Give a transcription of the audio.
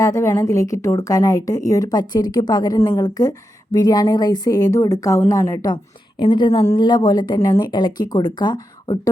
വേണം ഇതിലേക്ക് ഇട്ട് കൊടുക്കാനായിട്ട്. ഈ ഒരു പച്ചരിക്ക് പകരം നിങ്ങൾക്ക് ബിരിയാണി റൈസ് ഏതും എടുക്കാവുന്നതാണ് കേട്ടോ. എന്നിട്ട് നല്ല പോലെ തന്നെ ഒന്ന് ഇളക്കി കൊടുക്കുക. ഒട്ടും.